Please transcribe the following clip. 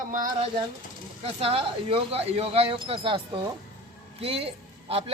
महाराजां कसा योगायोग कसा असतो की आपल्या.